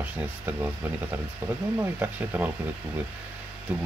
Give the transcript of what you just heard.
Właśnie z tego zbiornika targowiskowego, no i tak się te maluchy wytłukły.